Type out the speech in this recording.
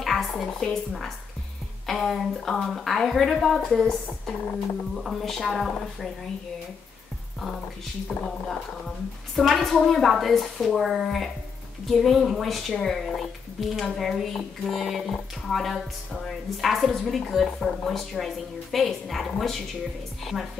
Acid face mask. And I heard about this through, I'm gonna shout out my friend right here, because she's thebomb.com. Somebody told me about this for giving moisture, like being a very good product, or this acid is really good for moisturizing your face and adding moisture to your face. My